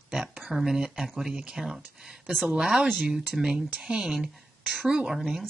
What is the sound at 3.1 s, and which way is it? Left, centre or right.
Speech, centre.